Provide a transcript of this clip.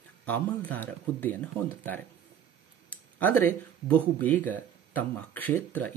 ಅಮಲ್ದಾರ ಹುದ್ದೆಯನ್ನು ಹೊಂದುತ್ತಾರೆ. ಆದರೆ ಬಹುಬೇಗ ತಮ್ಮ ಕ್ಷೇತ್ರ.